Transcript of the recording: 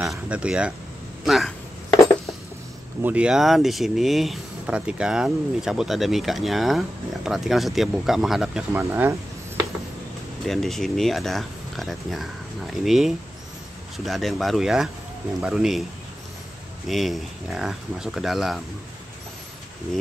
Nah, udah tuh ya. Nah, kemudian di sini perhatikan, ini cabut ada mikanya ya, perhatikan setiap buka menghadapnya kemana. Kemudian di sini ada karetnya. Nah, ini sudah ada yang baru ya, yang baru nih. Nih ya, masuk ke dalam. Ini.